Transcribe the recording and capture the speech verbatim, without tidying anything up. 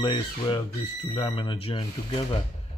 Place where these two lamina join together.